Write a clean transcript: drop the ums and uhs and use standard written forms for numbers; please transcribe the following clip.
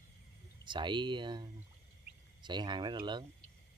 Sảy hang rất là lớn.